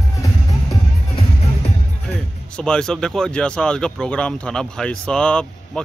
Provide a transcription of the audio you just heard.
सो भाई साहब देखो जैसा आज का प्रोग्राम था ना भाई साहब, मैं